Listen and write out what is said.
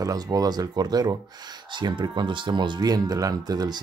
A las bodas del Cordero, siempre y cuando estemos bien delante del